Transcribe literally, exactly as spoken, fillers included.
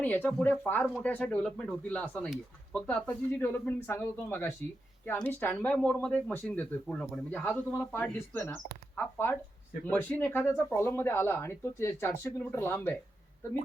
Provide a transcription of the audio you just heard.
आणि याच्या पुढे फार मोठ्या अशा डेव्हलपमेंट होतील असं नाहीये. फक्त आताची जी डेव्हलपमेंट मी सांगत होतो मगाशी की आम्ही स्टँड बाय मोडमध्ये एक मशीन देतोय पूर्णपणे. म्हणजे हा जो तुम्हाला पार्ट दिसतोय ना, हा पार्ट मशीन एखाद्याचा प्रॉब्लेम मध्ये आला आणि तो चारशे किलोमीटर लांब आहे, तर मी.